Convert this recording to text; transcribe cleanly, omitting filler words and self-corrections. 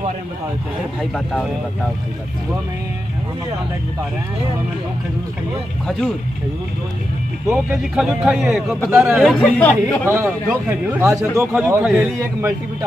बारे में बता देते हैं। भाई बताओ रे, बताओ भाई बताओ। सुबह में हम अपना डाइट बता रहे हैं। सुबह में 2 खजूर खाइए। खजूर 2 केजी खजूर खाइए, को बता रहे हैं। हाँ, 2 खजूर। अच्छा, 2 खजूर खाइए। डेली एक मल्टीविटामिन।